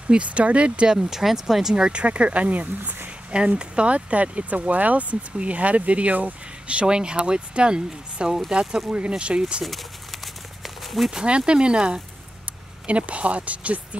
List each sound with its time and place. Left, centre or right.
0.1 s speech: right
0.9 s speech: centre
1.9 s speech: right
3.5 s speech: right
10.2 s a sound: centre
11.2 s speech: right